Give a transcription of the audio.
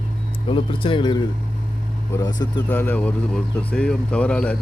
எவ்வளோ பிரச்சனைகள் இருக்குது. ஒரு அசுத்தத்தால், ஒருத்தர் செய்யும் தவறால்.